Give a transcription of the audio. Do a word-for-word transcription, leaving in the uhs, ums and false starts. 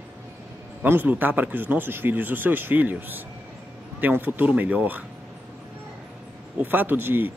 Vamos lutar para que os nossos filhos, os seus filhos, tenham um futuro melhor. O fato de